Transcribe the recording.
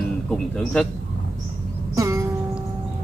Cùng thưởng thức.